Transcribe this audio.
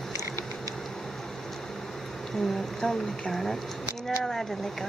Don't lick on it. You're not allowed to lick on.